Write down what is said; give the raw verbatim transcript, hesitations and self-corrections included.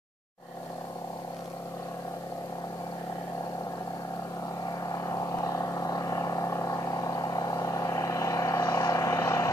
(no speech)